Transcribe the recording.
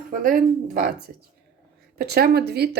Хвилин 20. Печемо дві.